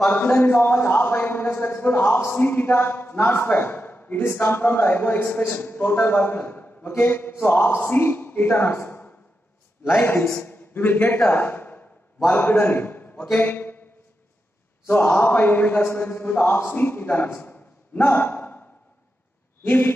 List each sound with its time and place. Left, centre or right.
0.1 s a man's voice: left
11.3 s a sound: left
12.3 s a man's voice: left
14.9 s a man's voice: left
17.9 s a sound: left
19.6 s speech: left